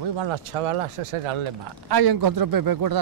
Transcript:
Vivan las chavalas, ese era el lema. Ahí encontró Pepe Cuerda.